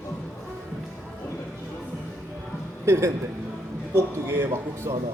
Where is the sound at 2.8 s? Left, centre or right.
Right.